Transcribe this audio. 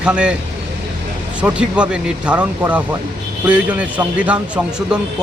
এখানে সঠিকভাবে নির্ধারণ করা হয়, প্রয়োজনে সংবিধান সংশোধন।